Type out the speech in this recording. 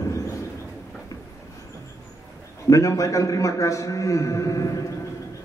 Menyampaikan terima kasih.